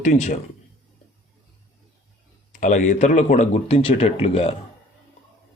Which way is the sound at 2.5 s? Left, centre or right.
Left.